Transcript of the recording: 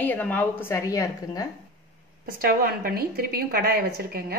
அந்த மாவுக்கு சரியாக இருக்குங்க. இப்போ ஸ்டவ் ஆன் பண்ணி திருப்பியும் கடாயை வச்சுருக்கேங்க.